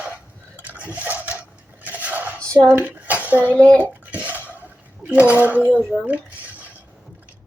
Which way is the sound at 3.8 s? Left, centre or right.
Right.